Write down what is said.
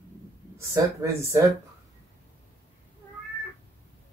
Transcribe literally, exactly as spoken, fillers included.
Sete vezes sete.